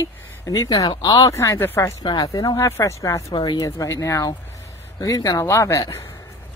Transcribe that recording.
And he's going to have all kinds of fresh grass. They don't have fresh grass where he is right now. So he's going to love it.